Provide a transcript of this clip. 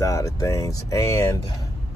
Side of things. And